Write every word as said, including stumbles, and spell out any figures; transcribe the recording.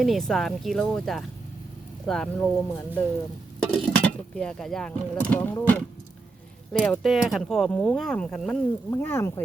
นี่สามกิโลจ้ะ สามโลเหมือนเดิม ทุกเทียกะย่างมือละสองโล แล้วแต่ขันพอหมูงามขันมันมันงามข่อย